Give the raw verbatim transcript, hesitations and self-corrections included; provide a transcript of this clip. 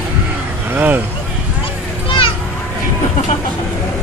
เออ